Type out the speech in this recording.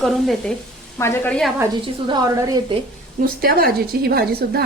करून देते. माझ्याकडे या भाजीची सुद्धा ऑर्डर येते, नुसत्या भाजीची. ही भाजी सुद्धा.